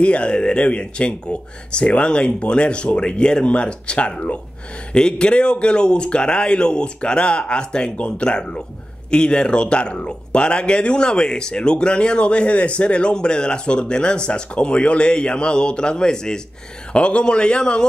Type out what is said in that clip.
De Derevyanchenko se van a imponer sobre Jermall Charlo. Y creo que lo buscará y lo buscará hasta encontrarlo y derrotarlo, para que de una vez el ucraniano deje de ser el hombre de las ordenanzas, como yo le he llamado otras veces, o como le llaman.